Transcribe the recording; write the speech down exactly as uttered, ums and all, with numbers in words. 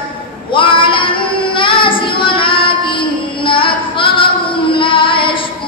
وعلى الناس ولكن أكثرهم لا يشكرون.